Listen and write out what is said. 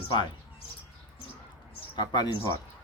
ฟรายกับปลานิลทอด